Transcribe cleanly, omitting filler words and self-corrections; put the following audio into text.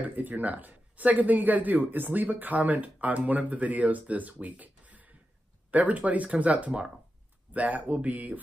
If you're not. Second thing you gotta do is leave a comment on one of the videos this week. Beverage Buddies comes out tomorrow. That will be